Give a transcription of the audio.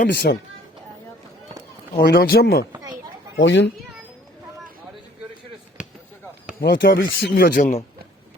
Mısın? Oynayacak mı? Hayır. Oyun. Murat abi hiç sıkmıyor canını.